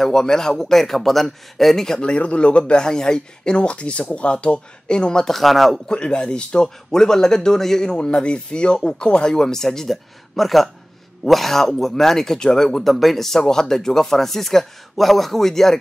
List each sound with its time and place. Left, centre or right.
0.0 s speech: centre
2.0 s speech: left; by 5.8 s centre
5.9 s speech: centre